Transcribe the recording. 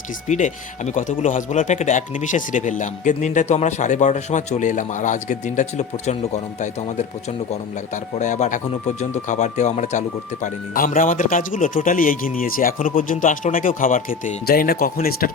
স্পিডে আমি কতগুলো হজমোলার প্যাকেট এক নিমিষে ছিঁড়ে ফেললাম। আজকের দিনটা তো আমরা 12:30টার সময় চলে এলাম। আর আজকের দিনটা ছিল প্রচন্ড গরম, তাই তো আমাদের প্রচন্ড গরম লাগে। তারপরে আবার এখনো পর্যন্ত খাবার দেওয়া আমরা চালু করতে পারিনি। আমরা আমাদের কাজগুলো টোটালি এগিয়ে নিয়েছি, এখনো পর্যন্ত আসলো না কেউ খাবার খেতে। জানি না কখন স্টার্ট।